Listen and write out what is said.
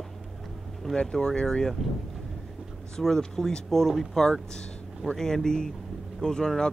From that door area. This is where the police boat will be parked, where Andy goes running out.